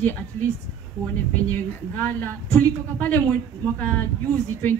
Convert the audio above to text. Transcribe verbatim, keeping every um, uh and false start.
At least uone penye Ngala. Tulitoka pale mwaka juzi.